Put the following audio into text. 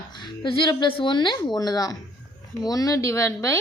இப்போ 0 ப்ளஸ் 1 1 தான். 1 divide by.